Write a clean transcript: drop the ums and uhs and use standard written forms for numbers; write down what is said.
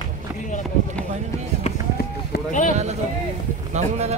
मागून आला.